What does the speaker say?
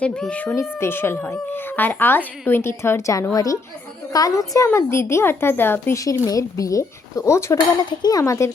ভীষণই স্পেশাল হয়। আর আজ 23 জানুয়ারি, কাল হচ্ছে আমার দিদি অর্থাৎ পিসির মেয়ের বিয়ে। তো ও ছোটোবেলা থেকেই আমাদের।